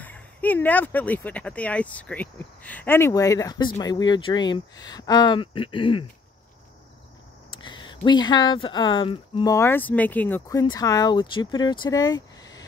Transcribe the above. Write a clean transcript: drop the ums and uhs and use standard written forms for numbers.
You never leave without the ice cream. Anyway, that was my weird dream. We have Mars making a quintile with Jupiter today.